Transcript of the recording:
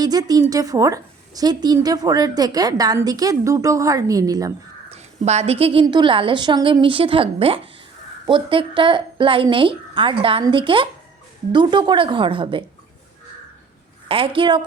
এই যে তিনটে ফোর, সেই তিনটে ফোরের থেকে ডান দিকে দুটো ঘর নিয়ে নিলাম, বাঁদিকে কিন্তু লালের সঙ্গে মিশে থাকবে প্রত্যেকটা লাইনেই, আর ডান দিকে দুটো করে ঘর হবে একই রকম।